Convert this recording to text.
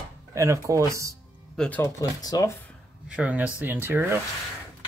And of course, the top lifts off, showing us the interior.